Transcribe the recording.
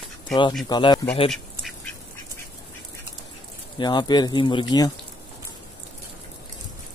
थोड़ा निकाला है बाहर। यहाँ पे रही मुर्गियाँ।